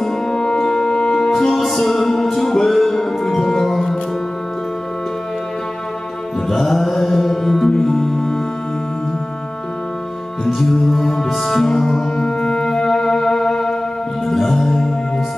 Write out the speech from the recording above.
Closer to where we belong. And I'll be weak, and you'll be strong. When the night is